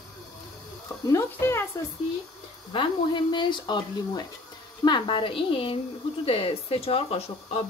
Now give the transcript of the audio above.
خب نکته اساسی و مهمش آب لیموه. من برای این حدود 3-4 قاشق آب.